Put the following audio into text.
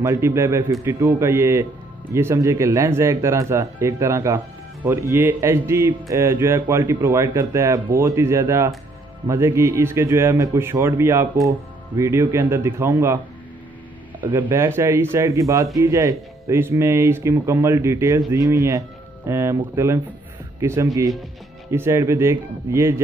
Multiply by 52 का ये समझे कि लेंस है एक तरह का। और ये HD जो है क्वालिटी प्रोवाइड करता है, बहुत ही ज़्यादा मज़े की। इसके जो है मैं कुछ शॉर्ट भी आपको वीडियो के अंदर दिखाऊंगा। अगर बैक साइड इस साइड की बात की जाए तो इसमें इसकी मुकम्मल डिटेल्स दी हुई हैं मुख्तलिफ़ किस्म की। इस साइड पे देख ये।